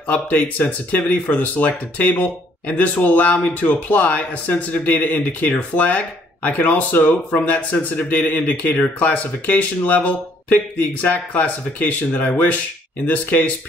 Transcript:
Update Sensitivity for the selected table, and this will allow me to apply a sensitive data indicator flag. I can also, from that sensitive data indicator classification level, pick the exact classification that I wish. In this case,